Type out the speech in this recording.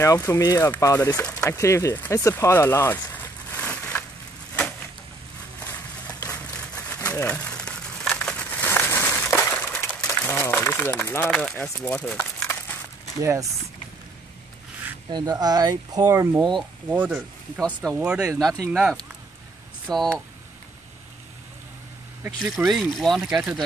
Help to me about this activity. I support a lot. Yeah. Wow, this is a lot of ice water. Yes. And I pour more water because the water is not enough. So actually green won't get the